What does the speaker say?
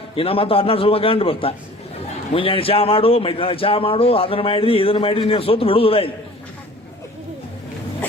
ಇನ್ನ ಮತ್ತೆ 16 ಸ್ವಲ್ಪ ಗಂಡು ಬರ್ತಾ. ಮುಂಜಾನೆ ಚಾ ಮಾಡು, ಮಧ್ಯಾಹ್ನ ಚಾ ಮಾಡು, ಅದನ್ನ ಮಾಡಿದಿ ಇದನ್ನ ಮಾಡಿದಿ, ನೀನು ಸೊತ್ತು ಬಿಡುವುದಿಲ್ಲ ಇಲ್ಲಿ.